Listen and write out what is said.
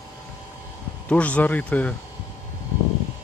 Тоже зарытая.